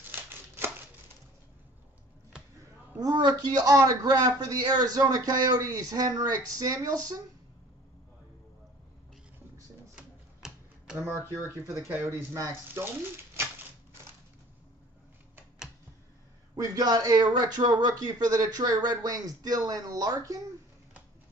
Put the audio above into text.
Rookie autograph for the Arizona Coyotes, Henrik Samuelsson. And a marquee rookie for the Coyotes, Max Domi. We've got a retro rookie for the Detroit Red Wings, Dylan Larkin.